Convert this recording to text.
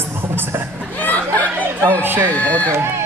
What was that? Oh, shade, okay.